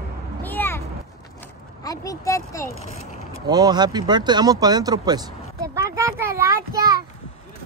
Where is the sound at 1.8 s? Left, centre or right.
Centre.